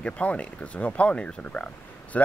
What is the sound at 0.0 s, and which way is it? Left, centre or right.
Speech, centre.